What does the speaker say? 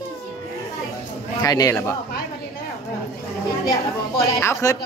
ใครแน่ล่ะบ่ เอาเคย